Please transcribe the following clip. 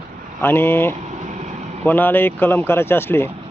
आणि कोणालाही कलम करायचे असले.